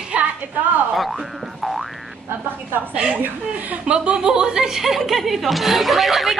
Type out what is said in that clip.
Kaya ito. Papakita ko sa inyo. Mabubuhusan siya ng ganito. Malamig.